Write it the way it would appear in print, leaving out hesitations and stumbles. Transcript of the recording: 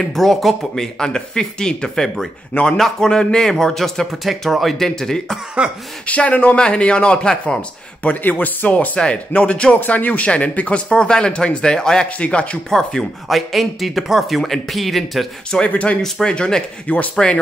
Broke up with me on the 15th of February. Now, I'm not going to name her just to protect her identity. Shannon O'Mahony on all platforms. But it was so sad. Now, the joke's on you, Shannon, because for Valentine's Day, I actually got you perfume. I emptied the perfume and peed into it. So every time you sprayed your neck, you were spraying